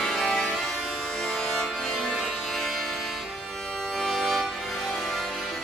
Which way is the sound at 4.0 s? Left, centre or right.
Centre.